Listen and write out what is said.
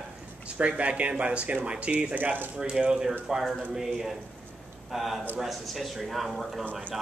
Scraped back in by the skin of my teeth. I got the 3.0 they required of me, and the rest is history. Now I'm working on my